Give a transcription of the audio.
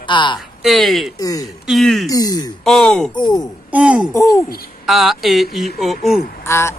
A, E, E, I, O, O, U, U. A, E, I, O, U. A.